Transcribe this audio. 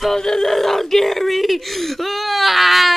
This is so scary. Ah!